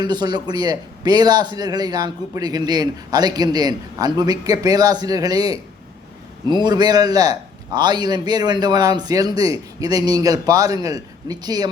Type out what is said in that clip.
என்று சொல்லக்கூடிய பேராசிரியர்களை நான் கூப்பிடுகின்றேன், அழைக்கின்றேன். அன்புமிக்க பேராசிரியர்களே, 100 பேர் அல்ல, 1000 பேர் வேண்டுமானாலும் சேர்ந்து இதை நீங்கள் பாருங்கள். நிச்சயம்.